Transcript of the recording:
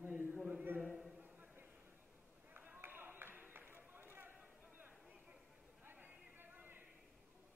Из города.